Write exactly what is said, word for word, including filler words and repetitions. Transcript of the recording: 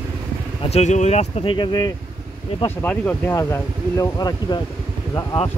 আচ্ছা, ওই যে ওই রাস্তা থেকে যে এ পাশে বাড়িঘর দেখা যায়, ওগুলো ওরা কিভাবে আসা?